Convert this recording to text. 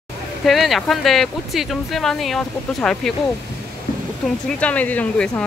대는 약한데 꽃이 좀 쓸만해요. 꽃도 잘 피고 보통 중짜매지 정도 예상.